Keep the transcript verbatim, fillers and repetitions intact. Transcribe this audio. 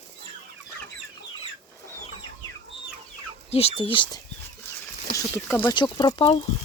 Їжте, їжте. Це що, тут кабачок пропав?